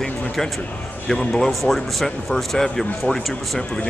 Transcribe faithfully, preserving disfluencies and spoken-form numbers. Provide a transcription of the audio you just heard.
Teams in the country. Give them below forty percent in the first half, give them forty-two percent for the game.